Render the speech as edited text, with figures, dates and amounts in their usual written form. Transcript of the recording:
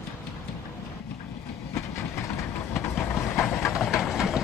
(no speech)